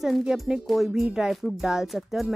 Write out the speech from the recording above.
पसंद के अपने कोई भी ड्राई फ्रूट डाल सकते हैं। और